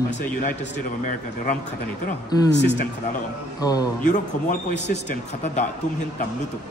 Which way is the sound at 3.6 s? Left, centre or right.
Centre.